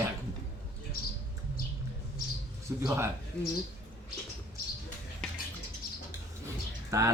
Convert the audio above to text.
สุดยอด ตา